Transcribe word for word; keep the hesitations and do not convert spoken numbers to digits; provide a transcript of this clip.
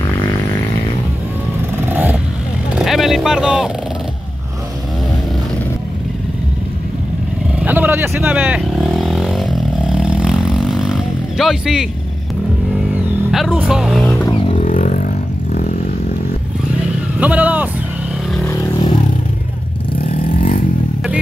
Emily Pardo. La número diecinueve, Joyce, el ruso. Número dos.